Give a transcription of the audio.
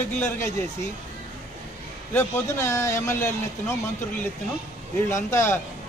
రెగ్యులర్గా చేసి రేపు పొద్దున ఎమ్మెల్యేలను ఎత్తునో మంత్రులు ఎత్తునో వీళ్ళంతా.